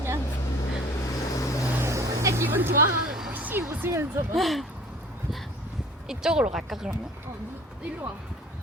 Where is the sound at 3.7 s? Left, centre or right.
Right.